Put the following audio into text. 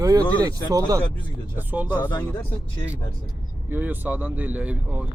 Yo, direkt soldan. sen Aşağı düz gideceksin. Sağdan Soldan, soldan. gidersen şeye gidersin. Yo, sağdan değil ya. O.